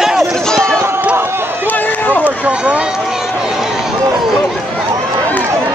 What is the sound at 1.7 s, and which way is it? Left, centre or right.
Run, left.